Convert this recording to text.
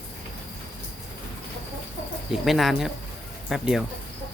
อีกไม่นานครับ แป๊บเดียว